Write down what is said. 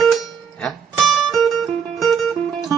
Ya.